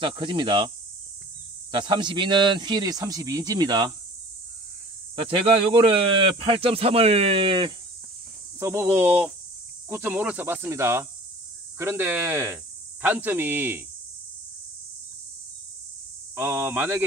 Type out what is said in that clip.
자, 커집니다. 자, 32는 휠이 32인치입니다. 자, 제가 요거를 8.3을 써보고 9.5를 써봤습니다. 그런데 단점이 만약에